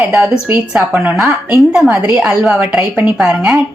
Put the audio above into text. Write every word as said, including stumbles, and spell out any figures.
ஏதாவது ஸ்வீட் சாப்பிடணும்னா இந்த மாதிரி அல்வாவை ட்ரை பண்ணி பாருங்க.